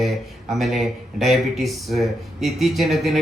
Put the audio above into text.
ಆಮೇಲೆ ಡಯಾಬಿಟಿಸ್ ಇತ್ತೀಚಿನ ದಿನ.